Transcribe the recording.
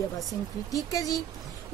है बस इनकी, ठीक है जी।